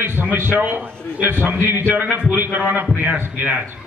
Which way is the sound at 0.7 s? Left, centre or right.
Right.